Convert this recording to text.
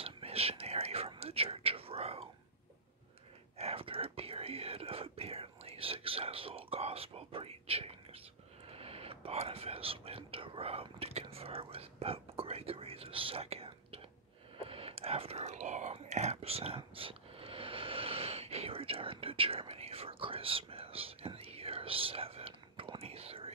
A missionary from the Church of Rome. After a period of apparently successful gospel preachings, Boniface went to Rome to confer with Pope Gregory II. After a long absence, he returned to Germany for Christmas in the year 723.